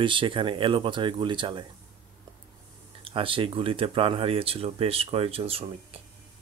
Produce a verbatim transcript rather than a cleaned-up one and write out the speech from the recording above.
সেখানে এলোপাতাড়ি গুলি চালায়, আর সেই গুলিতে প্রাণ হারিয়েছিল বেশ কয়েকজন শ্রমিক।